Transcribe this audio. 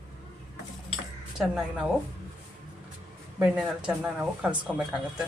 ಚೆನ್ನಾಗಿ ನಾವು ಬೆಣ್ಣೆನಲ್ಲಿ ಚೆನ್ನಾಗಿ ನಾವು ಕಲಿಸ್ಕೊಬೇಕಾಗತ್ತೆ.